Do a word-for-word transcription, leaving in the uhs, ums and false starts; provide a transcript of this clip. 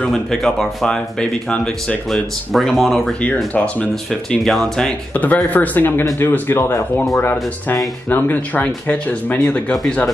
Room and pick up our five baby convict cichlids, bring them on over here and toss them in this fifteen gallon tank. But the very first thing I'm gonna do is get all that hornwort out of this tank, and then I'm gonna try and catch as many of the guppies out of